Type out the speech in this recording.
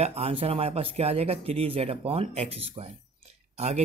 Answer हमारे पास क्या आ जाएगा 3z upon x square. आगे।